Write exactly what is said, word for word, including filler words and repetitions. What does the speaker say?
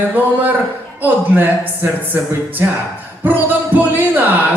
Номер "Одне серцебиття". Продан Поліна.